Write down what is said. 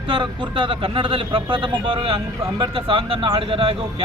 ಕುರಿತಾದ ಕನ್ನಡದಲ್ಲಿ ಪ್ರಪ್ರಥಮ ಬಾರಿ ಅಂಬೇಡ್ಕರ್ ಸಾಂಗ್ ಅನ್ನು ಹಾಡಿದ್ದಾರೆ ಹಾಗೂ.